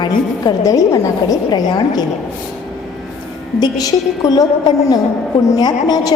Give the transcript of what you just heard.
आणि कर्दळीवनाकडे प्रयाण केलं. दीक्षित कुलोत्पन्न पुण्यात्म्याच्या.